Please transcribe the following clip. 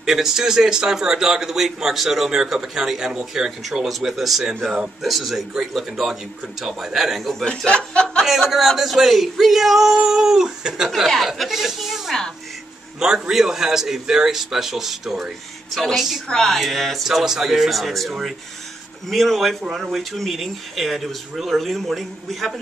If it's Tuesday, it's time for our Dog of the Week. Mark Soto, Maricopa County Animal Care and Control, is with us, and this is a great-looking dog. You couldn't tell by that angle, but hey, look around this way. Rio! Look at that. Look at the camera. Mark, Rio has a very special story. Tell us. Make you cry. Yes, Tell us how you found very sad Rio. story. Me and my wife were on our way to a meeting, and it was real early in the morning. We happened